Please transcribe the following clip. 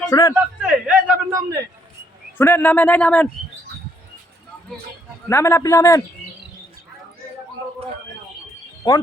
শুনেন শুনেন, নামেন, এই নামেন, নামেন, আপনি নামেন।